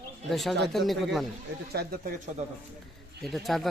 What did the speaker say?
দেশাল জাতের নিখুঁত মানের। এটা 4 দাঁত থেকে 6 দাঁত আছে। এটা 4 দাঁত।